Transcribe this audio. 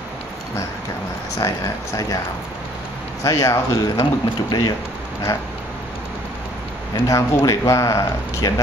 มาแกะมาไส้ฮะไส้ยาว ไส้ยาวคือน้ำหมึกมันจุได้เยอะนะฮะ เห็นทางผู้ผลิตว่าเขียน